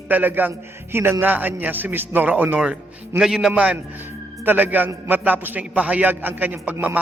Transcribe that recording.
Talagang hinangaan niya si Miss Nora Aunor. Ngayon naman, talagang matapos niyang ipahayag ang kanyang pagmamahal.